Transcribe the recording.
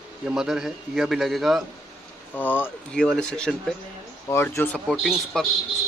ये मदर है, ये अभी लगेगा ये वाले सेक्शन पे। और जो सपोर्टिंग।